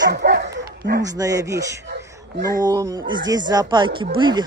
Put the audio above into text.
Нужная вещь. Но здесь зоопарки были.